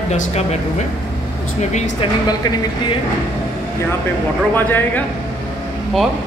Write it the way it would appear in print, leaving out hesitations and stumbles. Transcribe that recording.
10 का बेडरूम है, उसमें भी स्टैंडिंग बालकनी मिलती है। यहाँ पे वार्डरोब आ जाएगा और।